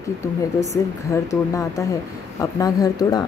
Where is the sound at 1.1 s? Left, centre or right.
Centre.